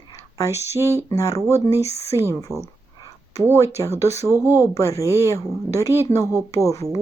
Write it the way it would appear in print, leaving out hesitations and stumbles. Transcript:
а ще й народний символ, потяг до свого оберегу, до рідного порогу.